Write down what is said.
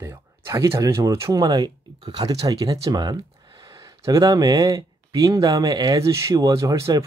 자기 자존심으로 충만하게 가득 차 있긴 했지만. 자, 그 다음에 being 다음에 as she was herself.